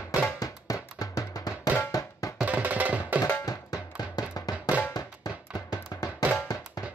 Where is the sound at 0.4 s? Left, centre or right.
Left.